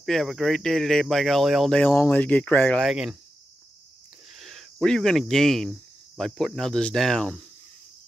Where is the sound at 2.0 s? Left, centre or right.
Left.